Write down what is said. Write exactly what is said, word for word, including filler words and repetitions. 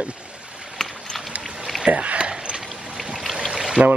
Yeah. Now when